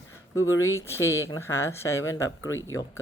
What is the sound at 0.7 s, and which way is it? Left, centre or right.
Speech, centre.